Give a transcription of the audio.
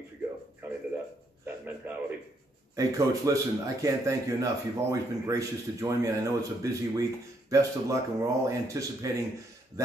Ago, kind of into that mentality. Hey, Coach, listen, I can't thank you enough. You've always been gracious to join me, and I know it's a busy week. Best of luck, and we're all anticipating that.